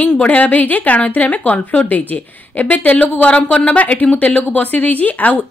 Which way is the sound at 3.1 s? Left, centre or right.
Left.